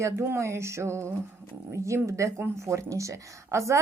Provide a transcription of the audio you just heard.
Я думаю, що їм буде комфортніше. А зараз